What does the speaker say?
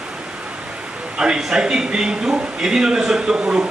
আৰু এই চাইকিক বিংটো এদিনতে সত্য পুৰুষ।